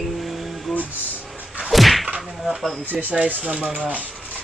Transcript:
Goods. Kani mga pang-exercise na mga.